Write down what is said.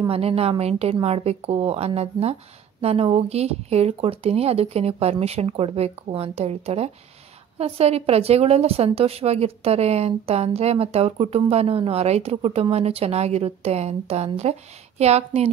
ಮನೆನ ಮೇಂಟೈನ್ ಮಾಡಬೇಕು ಅನ್ನೋದನ್ನ ನಾನು ಹೋಗಿ ಹೇಳ್ಕೊಡ್ತೀನಿ, ಅದಕ್ಕೆ ನೀವು ಪರ್ಮಿಷನ್ ಕೊಡಬೇಕು ಅಂತ ಹೇಳ್ತಾಳೆ. ಸರಿ, ಪ್ರಜೆಗಳೆಲ್ಲ ಸಂತೋಷವಾಗಿರ್ತಾರೆ ಅಂತ ಅಂದರೆ ಮತ್ತು ಅವ್ರ ಕುಟುಂಬನೂ, ರೈತರ ಕುಟುಂಬನೂ ಚೆನ್ನಾಗಿರುತ್ತೆ ಅಂತ ಅಂದರೆ ಯಾಕೆ ನೀನು